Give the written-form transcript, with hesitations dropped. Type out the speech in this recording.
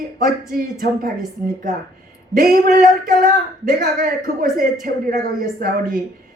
어찌 전파하겠습니까? 내 입을 넓게라 내가 그곳에 채우리라고 하였사오니.